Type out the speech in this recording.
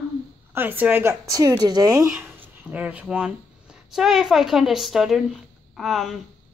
Alright, so I got two today. There's one. Sorry if I kind of stuttered.